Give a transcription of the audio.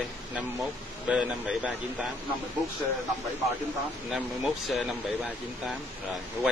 51B 57398. 51C 57398. 51C 57398. Rồi.